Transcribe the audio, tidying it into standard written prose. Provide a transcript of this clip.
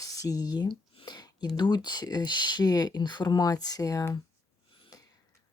Росії. Ідуть ще інформація.